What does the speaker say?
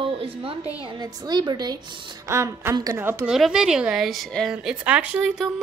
It's Monday and it's Labor Day. I'm gonna upload a video, guys, and it's actually the